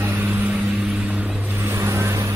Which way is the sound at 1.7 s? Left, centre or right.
Right.